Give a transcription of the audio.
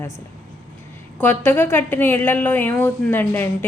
అసలు కొత్తగా కట్టిన ఇళ్లల్లో ఏమవుతుందండి అంటే.